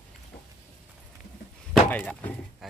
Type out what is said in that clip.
Ay,